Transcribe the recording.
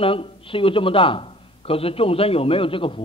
能是有这么大，可是众生有没有这个福？